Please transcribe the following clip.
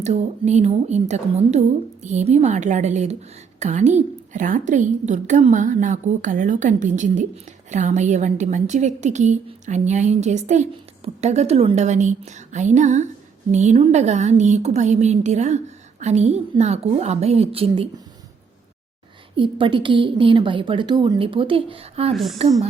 నేను ఇంతకు ముందు ఏమీ మాట్లాడలేదు. కానీ రాత్రి దుర్గమ్మ నాకు కలలో కనిపించింది. రామయ్య వంటి మంచి వ్యక్తికి అన్యాయం చేస్తే పుట్టగతులుండవని, అయినా నేనుండగా నీకు భయమేంటిరా అని నాకు అభయం ఇచ్చింది. ఇప్పటికీ నేను భయపడుతూ ఉండిపోతే ఆ దుర్గమ్మ.